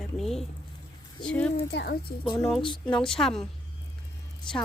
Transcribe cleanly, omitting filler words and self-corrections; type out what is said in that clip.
แบบนี้ ชึบ จะเอาสี โอ้น้องน้องฉ่ำ